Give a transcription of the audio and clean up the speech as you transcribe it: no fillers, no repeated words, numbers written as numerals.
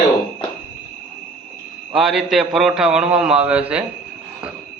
આ રીતે પરોઠા વણવામાં આવે છે.